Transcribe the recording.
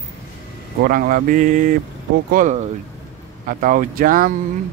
Kurang lebih pukul atau jam